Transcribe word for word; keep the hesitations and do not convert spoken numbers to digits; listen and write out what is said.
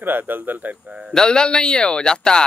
रहा है दलदल टाइप का है। दलदल नहीं है वो जाता।